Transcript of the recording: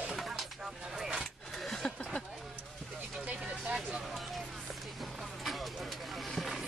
If you're taking a taxi.